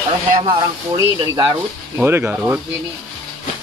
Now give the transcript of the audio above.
Kalau saya mah orang kuli dari Garut. Oh, dari Garut. Sini.